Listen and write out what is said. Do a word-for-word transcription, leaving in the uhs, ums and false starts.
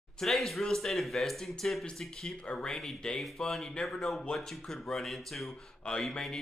Today's real estate investing tip is to keep a rainy day fund. You never know what you could run into. Uh, you may need